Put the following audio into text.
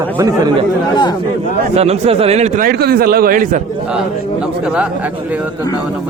ಬನ್ನಿ ಸರ್ ಹಿಂದೆ. ಸರ್ ನಮಸ್ಕಾರ ಸರ್, ಏನು ಹೇಳ್ತೀರಾ? ನಾ ಇಟ್ಕೋತೀನಿ ಸರ್ ಲೋಗೋ, ಹೇಳಿ ಸರ್. ನಮಸ್ಕಾರ. ಆಕ್ಚುಲಿ ಇವತ್ತು ನಾವು ನಮ್ಮ